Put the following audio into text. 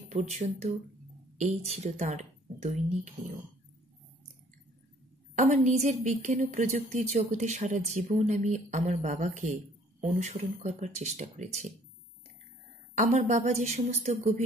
পর্যন্ত এই ছিল তাঁর দৈনিক নিয়ম। আমার নিজের বিজ্ঞান ও প্রযুক্তির জগতে সারা জীবন আমি আমার বাবাকে অনুসরণ করবার চেষ্টা করেছি। আমার বাবা যে সমস্ত গভীর